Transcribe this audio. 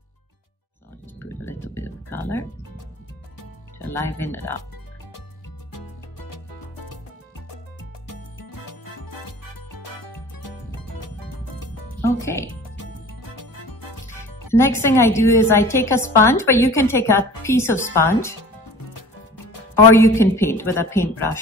So I'll just put a little bit of color to liven it up. Okay. Next thing I do is I take a sponge, but you can take a piece of sponge or you can paint with a paintbrush.